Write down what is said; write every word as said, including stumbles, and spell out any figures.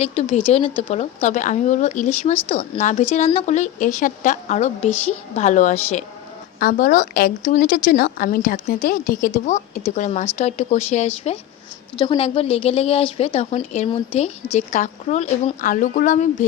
একটু ভেজেও নিতে পারো, তবে আমি বলবো ইলিশ মাছ তো না ভেজে রান্না করলেই এর স্বাদটা আরও বেশি ভালো আসে। আবারও এক দু মিনিটের জন্য আমি ঢাকনাতে ঢেকে দেবো, এতে করে মাছটাও একটু কষে আসবে। যখন একবার লেগে লেগে আসবে তখন এর মধ্যে যে কাঁকরোল এবং আলুগুলো আমি।